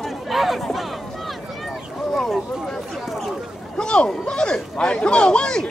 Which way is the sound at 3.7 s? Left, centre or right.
Centre.